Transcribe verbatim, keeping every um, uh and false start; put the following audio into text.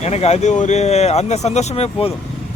எனக்கு அது ஒரு அந்த சந்தோஷமே போதும்.